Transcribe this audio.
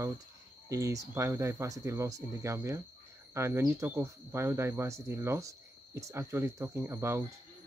Is biodiversity loss in the Gambia. And when you talk of biodiversity loss, it's actually talking about